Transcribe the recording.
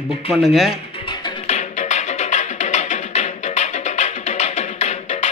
Book பண்ணுங்கள்.